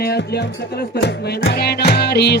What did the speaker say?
सकल परस्मै नारायण हरी.